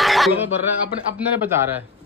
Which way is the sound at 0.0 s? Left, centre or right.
Centre.